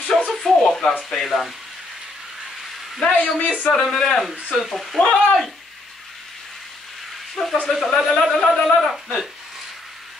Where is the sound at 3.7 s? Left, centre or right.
Centre.